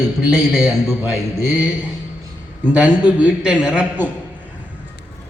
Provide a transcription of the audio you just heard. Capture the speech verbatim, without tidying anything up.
பிள்ளையிலே அன்பு பாய்ந்து இந்த அன்பு வீட்டை நிரப்பும்.